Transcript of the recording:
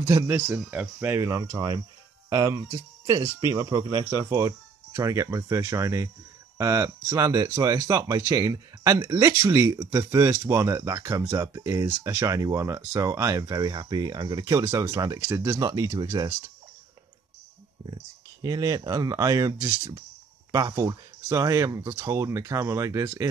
Done this in a very long time. Just finished beating my Pokedex, and I thought I'd try and get my first shiny Salandit. So I start my chain, and literally the first one that comes up is a shiny one. So I am very happy. I'm going to kill this other Salandit because it does not need to exist. Let's kill it, and I am just baffled. So I am just holding the camera like this.